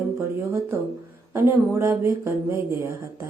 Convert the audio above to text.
પડ્યો હતો અને મૂળા બે કરમાઈ ગયા હતા.